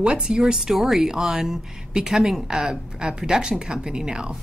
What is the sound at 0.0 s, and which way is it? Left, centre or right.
Speech, centre.